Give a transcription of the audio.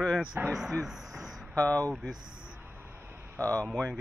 Friends, this is how this Mwenge.